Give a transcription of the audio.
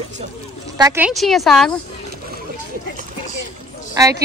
Tá quentinha essa água. Aqui.